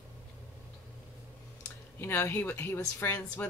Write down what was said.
You know, he was friends with